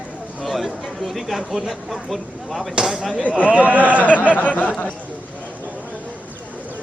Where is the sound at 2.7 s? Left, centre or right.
Centre.